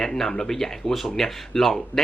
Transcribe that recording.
นะนำแล้วไม่อยากให้คุณผู้ชมเนี่ยลองได้